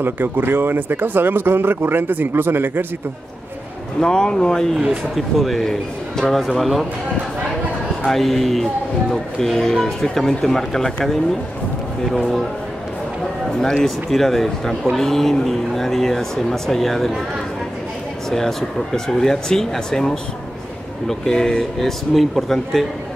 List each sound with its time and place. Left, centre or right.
0.0 s a man's voice: right
4.0 s speech: centre
5.1 s a man's voice: centre
8.1 s a man's voice: centre
12.1 s a man's voice: centre
13.8 s a man's voice: centre
18.3 s speech: centre